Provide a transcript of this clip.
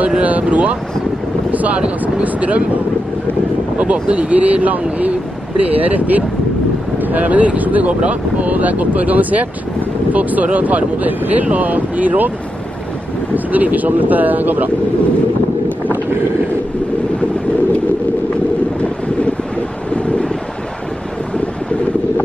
Broa, så er det ganske mye strøm, og båtene ligger i brede rekker. Men det virker som det går bra, og det er godt organisert. Folk står og tar imot og hjelper til og gir råd. Så det virker som dette går bra.